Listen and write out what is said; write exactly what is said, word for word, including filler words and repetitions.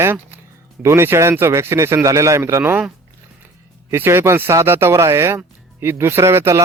दोन्ही शेळ्यांचं व्हॅक्सिनेशन झालेलं आहे मित्रांनो. ही शेळी पण सहा दातावर आहे. ही दुसऱ्या वेताला.